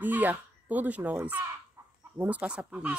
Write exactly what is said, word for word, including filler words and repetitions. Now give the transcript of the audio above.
Dia, todos nós vamos passar por isso.